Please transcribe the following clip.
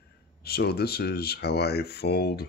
So this is how I fold.